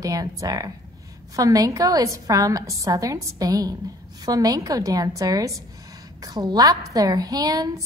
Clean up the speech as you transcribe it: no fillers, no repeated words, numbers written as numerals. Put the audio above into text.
Dancer. Flamenco is from southern Spain. Flamenco dancers clap their hands.